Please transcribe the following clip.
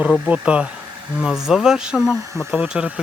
Робота у нас завершена. Металочерепиця.